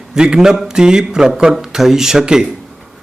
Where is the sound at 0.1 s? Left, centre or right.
Centre.